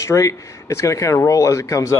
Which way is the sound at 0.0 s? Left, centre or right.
Left.